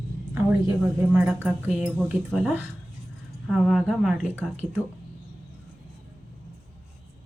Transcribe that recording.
ಅವಳಿಗೆ ಒಡವೆ ಮಾಡೋಕ್ಕಾಕಿ ಹೋಗಿದ್ವಲ್ಲ, ಆವಾಗ ಮಾಡ್ಲಿಕ್ಕೆ ಹಾಕಿದ್ದು.